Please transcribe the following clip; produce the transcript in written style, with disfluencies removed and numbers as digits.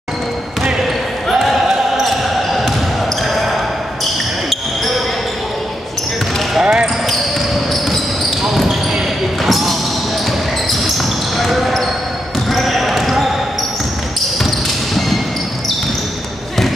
All right.